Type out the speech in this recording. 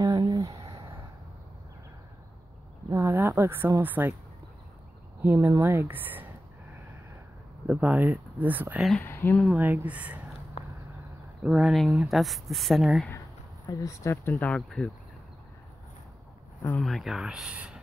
And now that looks almost like human legs. The body this way, human legs running. That's the center. I just stepped in dog poop. Oh my gosh.